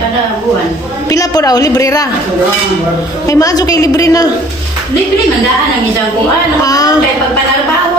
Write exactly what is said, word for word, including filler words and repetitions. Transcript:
Kada buwan. Pila po daw libre ra. Ay maadyo kay libre na. Libre man daan ang isang kuan. Ah. Kay pagpanarbaho.